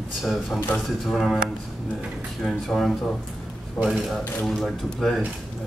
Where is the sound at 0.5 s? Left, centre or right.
Centre.